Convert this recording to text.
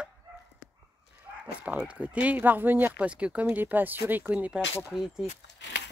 Passe par l'autre côté. Il va revenir parce que comme il n'est pas assuré, il ne connaît pas la propriété.